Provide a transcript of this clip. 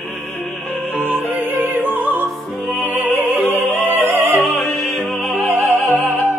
この愛は。